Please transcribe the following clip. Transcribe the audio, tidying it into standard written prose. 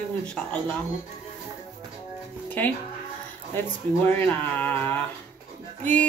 Inshallah. Okay, let's be wearing our.